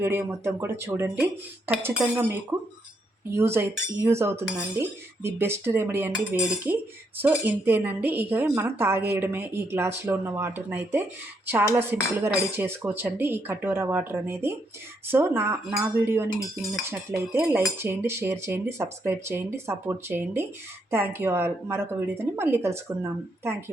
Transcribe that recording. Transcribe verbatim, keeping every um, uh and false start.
Video మొత్తం కూడా చూడండి, ఖచ్చితంగా మీకు యూజ్ అయి యూజ్ అవుతుందండి. The best remedy అండి వేడికి. సో ఇంతేనండి, ఇక మనం తాగేయడమే. ఈ గ్లాస్లో ఉన్న వాటర్ని అయితే చాలా సింపుల్గా రెడీ చేసుకోవచ్చండి ఈ కటోరా వాటర్ అనేది. సో నా నా వీడియోని మీకు నచ్చినట్లయితే లైక్ చేయండి, షేర్ చేయండి, సబ్స్క్రైబ్ చేయండి, సపోర్ట్ చేయండి. Thank you all. మరొక వీడియోతో మళ్ళీ కలుసుకుందాం. Thank you.